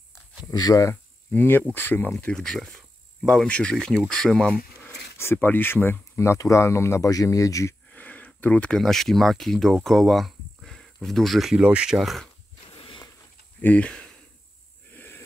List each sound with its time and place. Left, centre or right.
0.5 s speech: left
1.3 s speech: left
2.3 s speech: centre
3.7 s speech: centre
5.1 s speech: left
6.1 s speech: left
7.2 s speech: left
7.9 s a sound: left
8.7 s speech: centre
11.6 s speech: centre
11.9 s speech: centre
13.6 s speech: left
15.0 s a sound: left